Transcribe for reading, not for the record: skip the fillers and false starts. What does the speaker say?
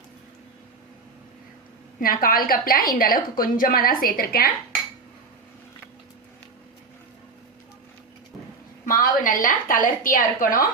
நான் 1/4 கப்பில் இந்த அளவுக்கு கொஞ்சமாக தான் சேர்த்துருக்கேன். மாவு நல்லா தளர்த்தியாக இருக்கணும்.